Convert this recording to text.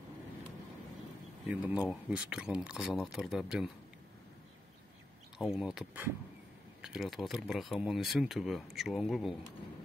Енді мынау өсіп тұрған қызанақтарды әбден аунатып, қиратып жатыр, бірақ аман есен түбі жуан ғой бұл.